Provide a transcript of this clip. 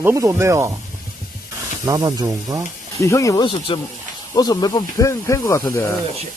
너무 좋네요. 나만 좋은가? 이 형님 어디서 몇 번 뵌 것 같은데.